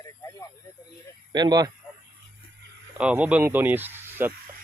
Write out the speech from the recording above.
แม่นบ่ เอามาเบิ่งตัวนี้